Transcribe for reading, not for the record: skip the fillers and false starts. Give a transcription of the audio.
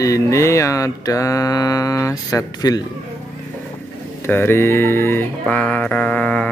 Ini ada setfil dari para.